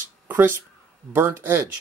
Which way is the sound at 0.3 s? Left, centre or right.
Right.